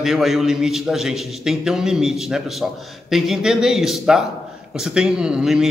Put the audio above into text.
Deu aí o limite da gente. A gente tem que ter um limite, né, pessoal? Tem que entender isso, tá? Você tem um limite.